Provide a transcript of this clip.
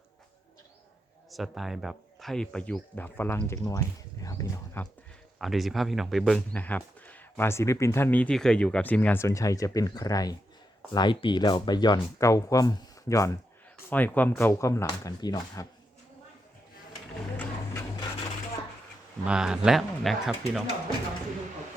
สไตล์แบบไทยประยุกต์แบบฝรั่งจักหน่อยนะครับพี่น้องครับเอาเดี๋ยวสิพาพี่น้องไปเบิ้งนะครับ ว่าศิลปินท่านนี้ที่เคยอยู่กับทีมงานสนชัยจะเป็นใคร หลายปีแล้วไปย่อนเก่าความย่อนห้อยความเก่าความหลังกันพี่น้องครับ มาแล้วนะครับพี่น้อง